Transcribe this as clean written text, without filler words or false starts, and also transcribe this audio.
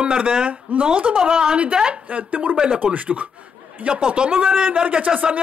Nerede? Ne oldu baba aniden? Timur Bey'le konuştuk. Ya paltomu verin, her geçen saniye.